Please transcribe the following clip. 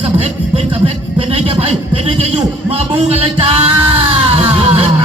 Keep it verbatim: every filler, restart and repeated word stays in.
กับเพชรเพชรกับเพชรเพชรไหนจะไปเพชรไหนจะอยู่มาบูกันเลยจ้า เพชร